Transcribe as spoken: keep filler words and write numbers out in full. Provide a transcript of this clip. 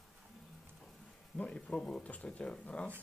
Ну и пробую то, что я тебе раз.